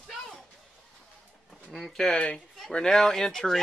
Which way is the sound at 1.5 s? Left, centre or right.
Centre.